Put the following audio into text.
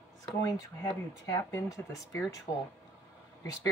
It's going to have you tap into your spiritual